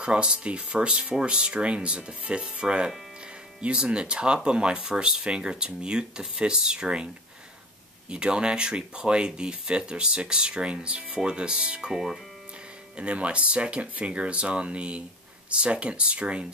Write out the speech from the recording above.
Across the first four strings of the 5th fret, using the top of my first finger to mute the 5th string. You don't actually play the 5th or 6th strings for this chord. And then my second finger is on the second string.